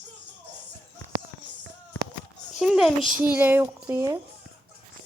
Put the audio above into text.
Kim demiş hile yok diye?